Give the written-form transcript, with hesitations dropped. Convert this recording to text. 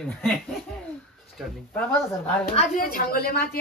Sterling. आज यो छाङ्गोले माथि।